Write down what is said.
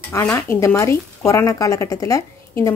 ஆனால் இந்த மாதிரி கொரோனா காலகட்டத்தில் இந்த